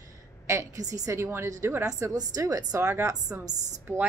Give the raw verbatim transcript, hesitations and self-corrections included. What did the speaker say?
And because he said he wanted to do it, I said, let's do it. So I got some splash.